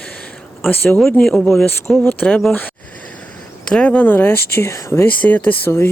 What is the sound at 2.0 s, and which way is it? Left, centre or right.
Speech, left.